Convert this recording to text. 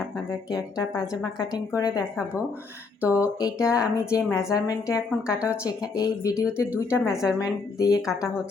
আপনাদেরকে একটা পায়জামা কাটিং করে দেখাবো। তো এটা আমি যে মেজারমেন্টে এখন কাটা হচ্ছে, এই ভিডিওতে দুইটা মেজারমেন্ট দিয়ে কাটা হচ্ছে।